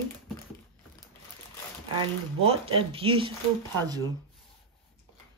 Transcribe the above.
And what a beautiful puzzle.